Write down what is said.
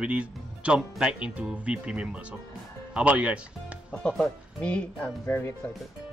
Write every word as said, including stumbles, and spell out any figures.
Really jump back into V Premium. So, how about you guys? Me, I'm very excited.